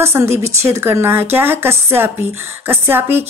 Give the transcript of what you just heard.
संधि विच्छेद करना है। क्या है? कस्यापि। कस्यापि।